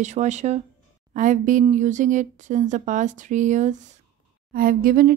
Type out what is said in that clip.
Dishwasher. I have been using it since the past 3 years. I have given it.